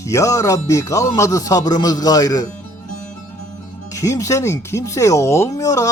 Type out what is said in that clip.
Ya Rabbi kalmadı sabrımız gayrı. Kimsenin kimseye olmuyor.